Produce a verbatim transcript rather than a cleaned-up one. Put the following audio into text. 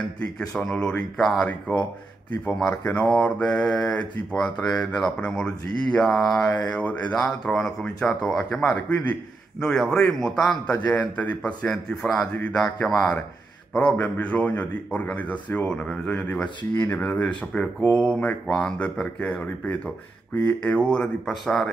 Che sono loro in carico, tipo Marche Nord, tipo altre della pneumologia ed altro, hanno cominciato a chiamare. Quindi noi avremmo tanta gente di pazienti fragili da chiamare, però abbiamo bisogno di organizzazione, abbiamo bisogno di vaccini, abbiamo bisogno di sapere come, quando e perché. Lo ripeto, qui è ora di passare.